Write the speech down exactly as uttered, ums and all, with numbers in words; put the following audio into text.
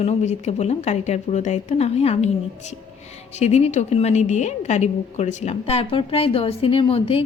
অভিজিৎকে বললাম গাড়িটার পুরো দায়িত্ব না হয় আমিই নিচ্ছি। সেদিনই টোকেন মানি দিয়ে গাড়ি বুক করেছিলাম। তারপর প্রায় দশ দিনের মধ্যে।